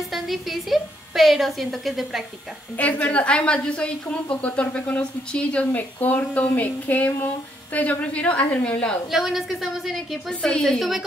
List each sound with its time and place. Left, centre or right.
0.1 s a woman's voice: centre
2.8 s a woman's voice: left
9.1 s a woman's voice: centre
10.4 s a woman's voice: centre
10.8 s a woman's voice: centre